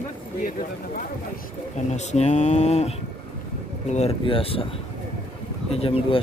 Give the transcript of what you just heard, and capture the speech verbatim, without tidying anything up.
Panasnya luar biasa. Ini jam dua.